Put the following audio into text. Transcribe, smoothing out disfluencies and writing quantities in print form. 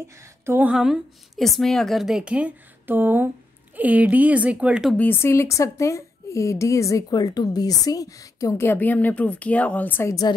तो हम इसमें अगर देखें तो AD is equal to BC लिख सकते हैं, AD is equal to BC, क्योंकि अभी हमने प्रूव किया all sides are.